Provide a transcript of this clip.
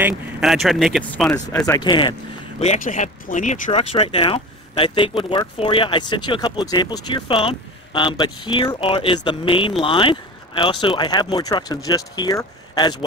And I try to make it as fun as I can. We actually have plenty of trucks right now that I think would work for you. I sent you a couple examples to your phone, but here is the main line. I have more trucks than just here as well.